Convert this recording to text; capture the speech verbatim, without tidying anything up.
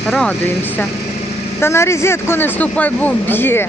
Радуємося. Та на розетку не ступай, бо вб'є.